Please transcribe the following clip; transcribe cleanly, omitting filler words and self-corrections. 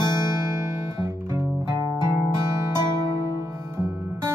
(no speech)